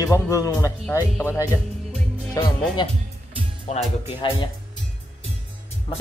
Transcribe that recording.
Bóng gương luôn này. Đấy, các bạn thấy chưa? 6.100 nha. Con này cực kỳ hay nha.